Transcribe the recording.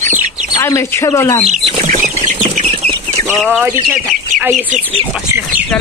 აი მე ჩემო ლამაზი. მოდი ჩემთან. აი ესეც მიყვარს ნახეთ რა.